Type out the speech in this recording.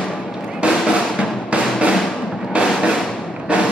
(no speech)